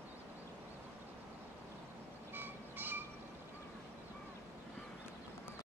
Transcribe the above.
(no speech)